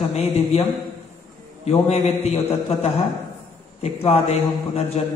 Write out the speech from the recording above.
Me divyam yo me vetti yo tattvataha tyaktva deham punarjanma.